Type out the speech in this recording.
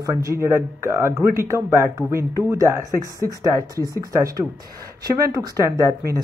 Engineered a gritty comeback to win 2-6, 6-3, 6-2. She went to extend that win.